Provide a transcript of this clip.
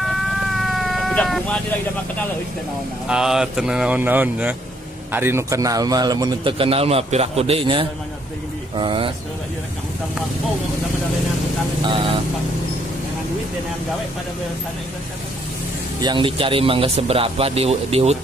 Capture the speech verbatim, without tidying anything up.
Udah kumaha lagi dah kenal euy teh naon-naon. Ah, teu naon-naon nya. Ari nu kenal mah, lamun teu kenal mah piraku deui nya. Ah. Ah. Dengan duit dengan gawe pada biasanya itu. Yang dicari mah nggak seberapa di di.